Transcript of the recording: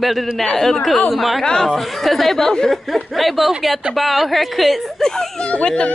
Better than that other cousin Marco. Cause they both got the bald haircuts with the.